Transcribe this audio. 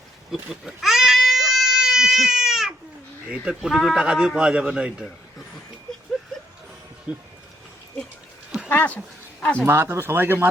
এইটা কোটি কোটি টাকা দিয়ে পাওয়া যাবে না এটা। আসো আসো। মা তবে সবাইকে মা।